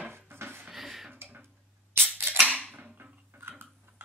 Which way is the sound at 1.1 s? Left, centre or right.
Right.